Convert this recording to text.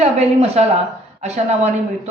दाबेली मसाला अशा नावाने मिळतो.